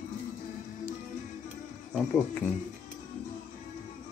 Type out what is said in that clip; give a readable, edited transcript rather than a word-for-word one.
Só um pouquinho.